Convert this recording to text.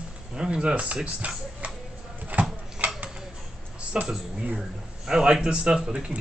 Everything's out of 60. This stuff is weird. I like this stuff, but it can